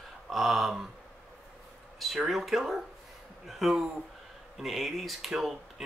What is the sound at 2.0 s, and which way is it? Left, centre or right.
Speech, centre.